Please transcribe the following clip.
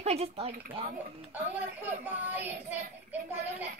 I just died again. I'm gonna put my internet.